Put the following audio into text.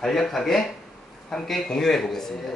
간략하게 함께 공유해 보겠습니다.